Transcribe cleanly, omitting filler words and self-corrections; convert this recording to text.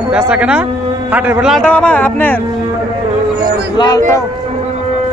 বেচা কেনা হাটের উপর। লালটা বাবা আপনার? লালটা।